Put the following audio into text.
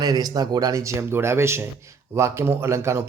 રેસના ઘોડાની જેમ દોડાવે છે. વાક્યમાં અલંકારનો.